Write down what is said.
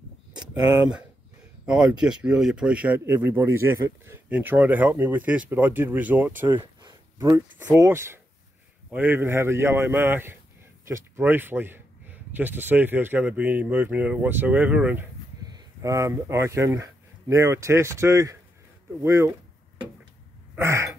I just really appreciate everybody's effort in trying to help me with this, but I did resort to brute force. I even had a yellow mark just briefly, just to see if there was going to be any movement in it whatsoever, and I can now attest to the wheel.